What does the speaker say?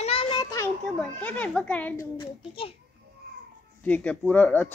ना मैं thank you बोल के फिर वो कर दूंगी, ठीक है? ठीक है, पूरा अच्छा।